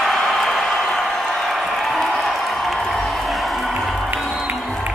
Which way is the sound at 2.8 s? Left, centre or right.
Centre.